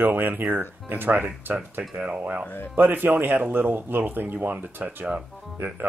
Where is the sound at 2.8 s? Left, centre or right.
Right.